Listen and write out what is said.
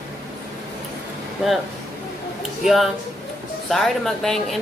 But, yeah, sorry to mukbang.